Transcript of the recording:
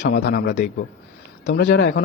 সমাধান আমরা দেখব। তোমরা যারা এখন